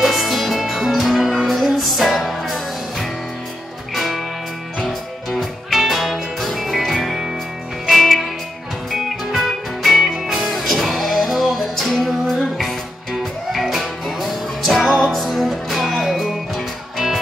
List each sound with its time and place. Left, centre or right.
0.0 s music: centre
5.4 s music: centre